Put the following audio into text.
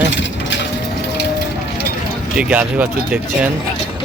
একটি গাভী বাছুর দেখছেন।